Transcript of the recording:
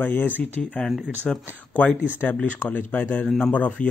by AICTE, and it's a quite established college by the number of years.